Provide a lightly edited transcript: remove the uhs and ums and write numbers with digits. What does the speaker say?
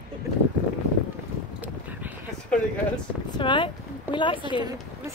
Sorry, girls. It's alright. We like you.